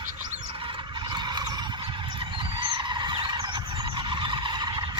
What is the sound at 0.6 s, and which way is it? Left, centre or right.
Turkey, centre.